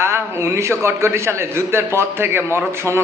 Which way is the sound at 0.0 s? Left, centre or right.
Right.